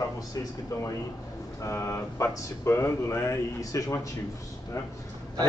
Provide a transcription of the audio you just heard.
Vocês que estão aí participando, né, e sejam ativos, né?